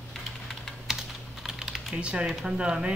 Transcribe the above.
Href 한 다음에.